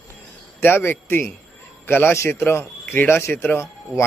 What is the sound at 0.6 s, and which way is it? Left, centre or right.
Speech, left.